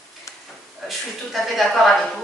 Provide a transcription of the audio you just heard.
Je suis tout à fait d'accord avec vous.